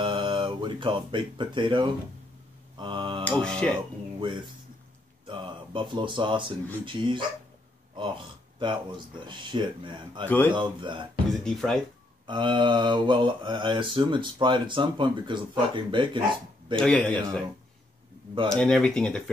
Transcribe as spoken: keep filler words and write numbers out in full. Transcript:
Uh, what do you call it? Baked potato. Uh, Oh, shit. With uh, buffalo sauce and blue cheese. Oh, that was the shit, man. I Good? love that. Is it deep fried? Uh, well, I, I assume it's fried at some point because the fucking bacon's baked. Oh, yeah, yeah, yeah, you know. But And everything at the